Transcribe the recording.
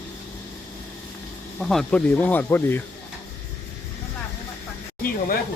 มาหอดพอดีมาหอดพอดี ขี้เขามา